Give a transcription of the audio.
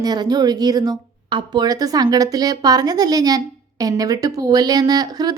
നിറഞ്ഞൊഴുകിയിരുന്നു. അപ്പോഴത്തെ സങ്കടത്തില് പറഞ്ഞതല്ലേ ഞാൻ, എന്നെ വിട്ടു പോവല്ലേ എന്ന്.